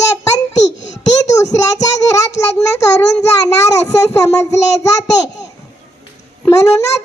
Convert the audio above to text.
पणती. ती दुसऱ्याच्या घरात लग्न करून जाणार असे समजले जाते. म्हणूनच.